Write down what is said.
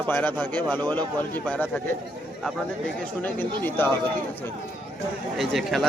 পায়রা থাকে, ভালো ভালো কোয়ালিটির পায়রা থাকে, আপনাদের দেখে শুনে কিন্তু নিতে হবে, ঠিক আছে? এই যে খেলা।